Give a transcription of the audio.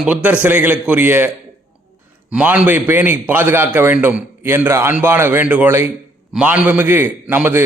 புத்தர் சிலைகளுக்குரிய மாண்பை பேணி பாதுகாக்க வேண்டும் என்ற அன்பான வேண்டுகோளை மாண்புமிகு நமது.